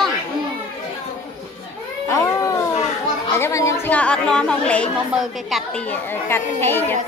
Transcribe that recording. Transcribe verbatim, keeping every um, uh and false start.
អូតែចាំខ្ញុំស្ងល់អត់នាំហងលេងមកមើលគេកាត់ទាកាត់ខេក។